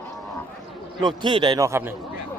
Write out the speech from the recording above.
ลูกที่ใดเนาะครับนี่